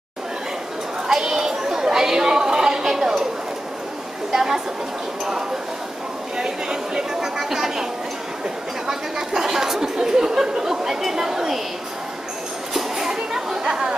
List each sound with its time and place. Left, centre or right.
1.0 s chatter: centre
4.3 s a woman's voice: centre
6.3 s speech: centre
7.3 s chatter: centre
8.8 s speech: centre
12.7 s a sound: centre